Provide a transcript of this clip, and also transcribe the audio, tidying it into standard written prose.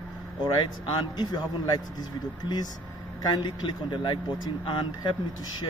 All right, and if you haven't liked this video, please kindly click on the like button and help me to share.